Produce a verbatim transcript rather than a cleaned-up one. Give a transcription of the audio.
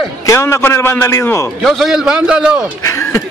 ¿Qué onda con el vandalismo? Yo soy el vándalo.